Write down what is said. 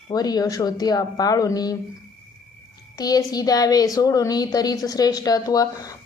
वर्य श्रोती पाळोनी. तियेसी द्यावे सोडोनी तरीच श्रेष्ठत्व.